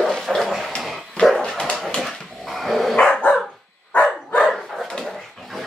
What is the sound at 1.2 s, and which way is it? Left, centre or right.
Dog, centre.